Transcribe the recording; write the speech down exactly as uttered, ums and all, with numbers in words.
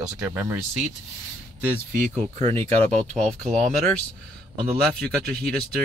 Also got a memory seat. This vehicle currently got about twelve kilometers. On the left, you got your heated steering.